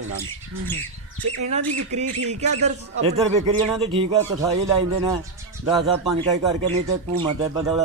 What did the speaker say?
تے ایہناں دی وکری ٹھیک اے ایدھر؟ ایدھر وکری ایہناں دی ٹھیک اے، قصائی لے جاندے نیں 10 10 5 کائی کر کے، نہیں تے حکومت دے بندہ۔